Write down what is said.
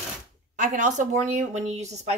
I can also warn you, when you use the spice